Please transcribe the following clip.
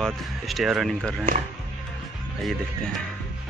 बाद stair running कर रहे हैं, आइए देखते हैं।